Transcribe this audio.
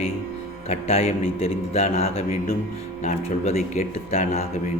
கட்டாயம் நீ தெரிந்துதான் ஆக வேண்டும். நான் சொல்வதை கேட்டுத்தான் ஆக வேண்டும்.